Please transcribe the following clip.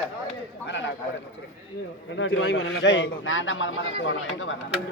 நான் தான் மத மத போனோம். எங்க வரேன்?